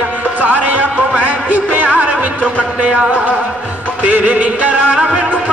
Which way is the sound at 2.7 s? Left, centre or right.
Right.